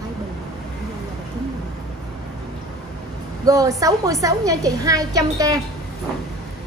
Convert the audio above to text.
G66 nha chị, 200k.